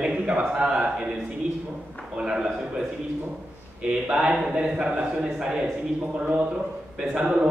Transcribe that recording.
Dialéctica basada en el sí mismo, o en la relación con el sí mismo, va a entender esta relación necesaria del sí mismo con lo otro, pensando lo